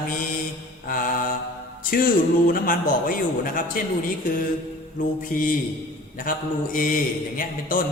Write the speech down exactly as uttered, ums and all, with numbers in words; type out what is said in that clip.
มี ชื่อรูน้ำมันบอกไว้อยู่นะครับ เช่นรูนี้คือรู P นะครับรู A อย่างเงี้ยเป็นต้น